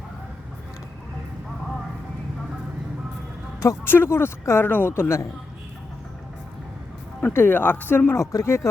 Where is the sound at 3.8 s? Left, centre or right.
Left.